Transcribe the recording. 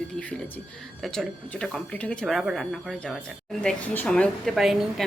দিয়ে ফেলেছি। তাই চলো, পুজোটা কমপ্লিট হয়ে গেছে, এবার আবার রান্নাঘরে যাওয়া যাক। দেখি সময় উঠতে পারিনি। কেন?